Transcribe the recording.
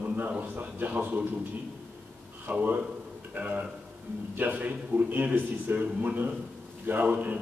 Mën naa wax sax jaxasoo tuuti, xaw a jafe pour investisseur mën a gaaw a.